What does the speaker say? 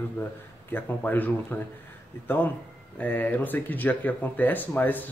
Que acompanham junto, né? Então, eu não sei que dia que acontece, mas